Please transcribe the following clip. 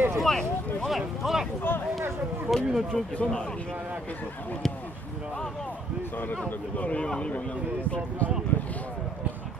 Pa inače sam... Sam radi da. Imam.